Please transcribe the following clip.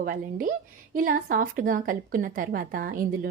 ఇలా సాఫ్ట్గా కలుపుకున్న తర్వాత ఇందులో